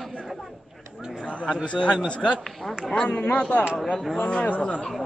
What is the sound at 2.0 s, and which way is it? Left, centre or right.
A man's voice, left.